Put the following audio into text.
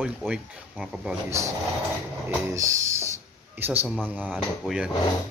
Oink oink mga kabagis is isa sa mga ano po yan.